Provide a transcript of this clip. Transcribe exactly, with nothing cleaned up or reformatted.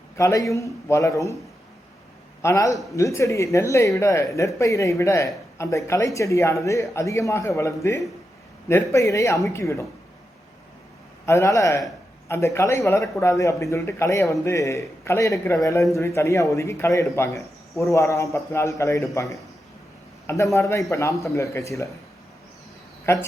களையும் வளரும். ஆனால் நெல் செடி நெல்லை விட நெற்பயிரை விட அந்த களை செடியானது அதிகமாக வளர்ந்து நெற்பயிரை அமுக்கிவிடும். அதனால் அந்த களை வளரக்கூடாது அப்படின்னு சொல்லிட்டு களையை வந்து களை எடுக்கிற வேலைன்னு சொல்லி தனியாக ஒதுக்கி களை எடுப்பாங்க. ஒரு வாரம் பத்து நாள் களை எடுப்பாங்க. அந்த மாதிரி தான் இப்போ நாம் தமிழர் கட்சியில் கட்சி.